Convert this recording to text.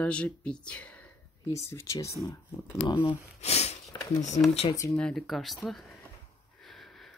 Даже пить, если честно. Вот оно у нас замечательное лекарство.